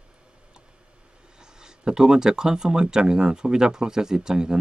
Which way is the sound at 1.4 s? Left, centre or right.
Centre.